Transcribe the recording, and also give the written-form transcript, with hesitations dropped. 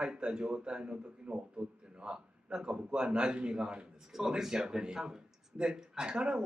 入った状態の時の音っていうのは、なんか僕は馴染みがあるんですけどね、逆に。で、力を